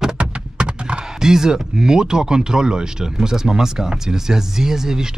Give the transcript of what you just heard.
Diese Motorkontrollleuchte. Ich muss erstmal Maske anziehen, das ist ja sehr, sehr wichtig.